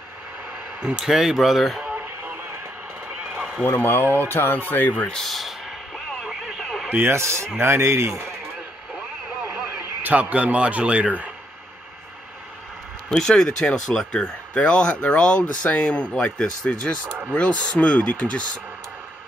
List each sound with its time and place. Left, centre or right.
0.8 s speech: centre
3.6 s speech: left
5.2 s speech: centre
5.9 s radio: centre
6.9 s speech: right
10.0 s a man's voice: right
13.1 s speech: centre